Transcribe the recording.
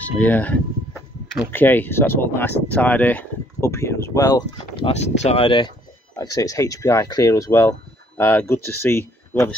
So yeah, okay, so that's all nice and tidy up here as well, nice and tidy. Like I say, it's HPI clear as well. Good to see whoever.